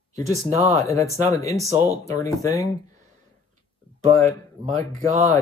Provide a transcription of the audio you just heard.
You're just not. And it's not an insult or anything, but my God,